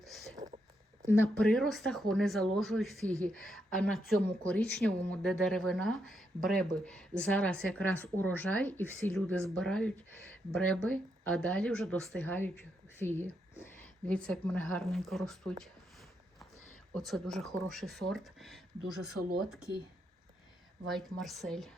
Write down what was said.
На приростах вони заложують фіги, а на цьому коричневому, де деревина, бреби. Зараз якраз урожай, і всі люди збирають бреби, а далі вже достигають фіги. Дивіться, як вони гарненько ростуть. Оце дуже хороший сорт, дуже солодкий. White Marcel.